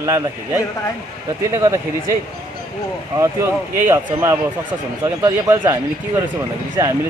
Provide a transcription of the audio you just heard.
लाँदाखेरि है। र त्यसले गर्दाखेरि चाहिँ त्यो केही हदसम्म अब सक्सेस हुन सकेन। तर योपालि चाहिँ हामीले के गरेको छौँ भन्दाखेरि चाहिँ हामीले।